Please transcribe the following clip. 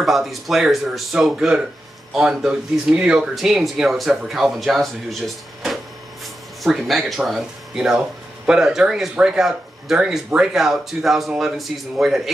About these players that are so good on these mediocre teams, you know, except for Calvin Johnson, who's just freaking Megatron, you know. But during his breakout 2011 season, Lloyd had